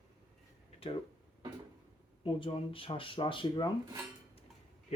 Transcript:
এটার ওজন 780 গ্রাম।